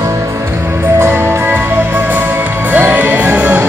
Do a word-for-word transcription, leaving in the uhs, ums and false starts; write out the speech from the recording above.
(no speech)